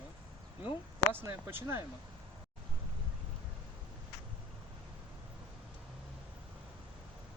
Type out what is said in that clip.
Ну, власне, починаємо.